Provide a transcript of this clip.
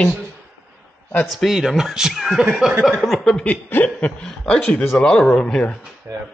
At speed, I'm not sure. Actually, there's a lot of room here. Yeah.